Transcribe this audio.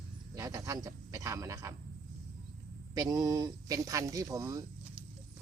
แล้วแต่ท่านจะไปทำนะครับ เป็นพันธุ์ที่ผม